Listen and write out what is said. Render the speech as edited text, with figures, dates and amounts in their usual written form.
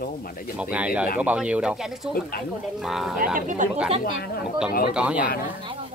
Một ngày lời có bao nhiêu đâu mà làm bức ảnh một tuần mới có nha.